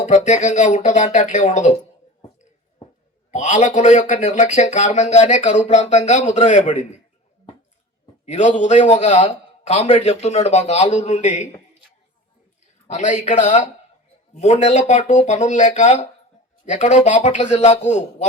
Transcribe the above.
ప్రత్యేకంగా ఉంటుందా అంటే అట్లే ఉండదు. పాలకుల యొక్క నిర్లక్ష్యం కారణంగానే కరువు ప్రాంతంగా ముద్ర వేయబడింది. ఈరోజు ఉదయం ఒక కామ్రేడ్ చెప్తున్నాడు మాకు ఆలూరు నుండి, అన్న ఇక్కడ 3 నెలల పాటు పనులు లేక ఎక్కడో బాపట్ల జిల్లాకు.